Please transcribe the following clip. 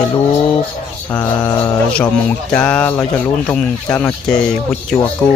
Lu rồi mong cha lo cho luôn trong mong cha nó chè hút chùa cu.